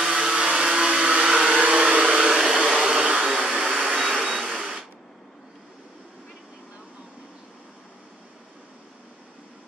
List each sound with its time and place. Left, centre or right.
0.2 s blender: centre
1.5 s hair dryer: right
3.3 s vacuum cleaner: centre
4.0 s vehicle: centre
4.6 s a sound: centre